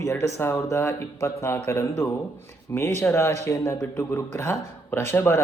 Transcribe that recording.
2024ರಂದು ಮೇಷರಾಶಿಯನ್ನು ಬಿಟ್ಟು ಗುರುಗ್ರಹ ವೃಷಭ.